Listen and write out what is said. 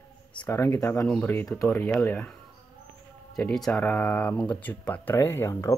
Sekarang kita akan memberi tutorial ya. Jadi cara mengkejut baterai yang drop.